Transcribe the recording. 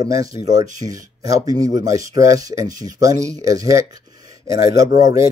Immensely, Lord. She's helping me with my stress, and she's funny as heck, and I love her already.